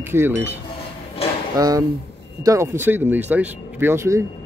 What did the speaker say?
Keelies. Don't often see them these days, to be honest with you.